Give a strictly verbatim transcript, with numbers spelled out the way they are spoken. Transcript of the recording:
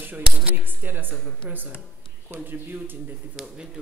Economic status of a person contribute in the development.